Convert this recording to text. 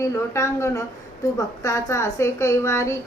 लोटांगण. तू भक्ताचा असे कैवारी.